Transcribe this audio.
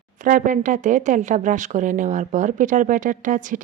Fry প্যানটাতে তেলটা brush করে নেওয়ার পর পিঠার ব্যাটারটা ছিটিয়ে।